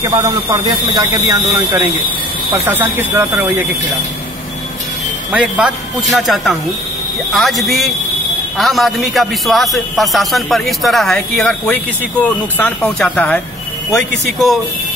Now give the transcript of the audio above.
के बाद हम लोग प्रदेश में जाके भी आंदोलन करेंगे प्रशासन के इस गलत रवैये के खिलाफ। मैं एक बात पूछना चाहता हूं कि आज भी आम आदमी का विश्वास प्रशासन पर इस तरह है कि अगर कोई किसी को नुकसान पहुंचाता है, कोई किसी को।